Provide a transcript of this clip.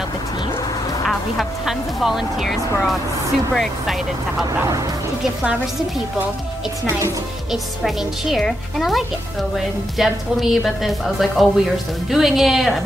The team. We have tons of volunteers who are all super excited to help out. To give flowers to people, it's nice, it's spreading cheer, and I like it. So when Deb told me about this, I was like, oh, we are so doing it. I'm